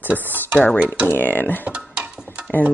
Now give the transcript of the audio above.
to stir it in. And